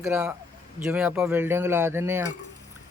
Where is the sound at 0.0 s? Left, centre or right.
Centre.